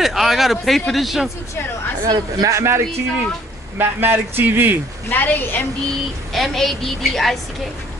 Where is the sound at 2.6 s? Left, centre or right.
Right.